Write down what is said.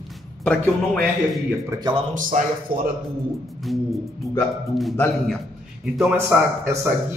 Para que eu não erre a guia, para que ela não saia fora da linha. Então essa guia.